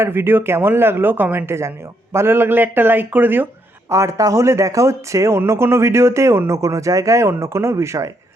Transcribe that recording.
আর video কেমন লাগলো কমেন্টে জানিও, ভালো লাগলে একটা লাইক করে দিও। আর তাহলে দেখা হচ্ছে অন্য কোনো ভিডিওতে, অন্য কোনো জায়গায়, অন্য কোনো বিষয়।